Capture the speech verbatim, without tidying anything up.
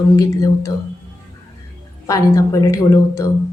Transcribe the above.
घेतलं होतं, पाणी तापवायला ठेवलं होतं.